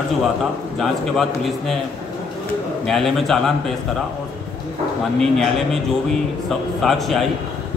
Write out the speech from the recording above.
हुआ था। जांच के बाद पुलिस ने न्यायालय में चालान पेश करा और माननीय न्यायालय में जो भी साक्ष्य आई।